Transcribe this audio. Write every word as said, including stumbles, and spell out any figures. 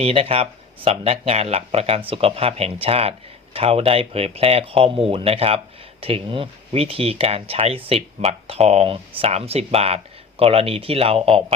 นี้นะครับสำนักงานหลักประกันสุขภาพแห่งชาติ เขาได้เผยแพร่ข้อมูลนะครับ ถึงวิธีการใช้สิทธิ์บัตรทอง สามสิบ บาท กรณีที่เราออกไป